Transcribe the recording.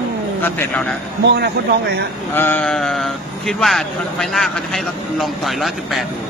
ก็เสร็จเราแล้ว มองอนาคตน้องไงฮะ คิดว่าไฟหน้าเขาจะให้เราลองต่อย118ดู